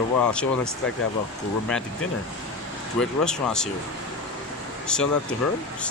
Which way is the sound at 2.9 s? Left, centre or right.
Centre.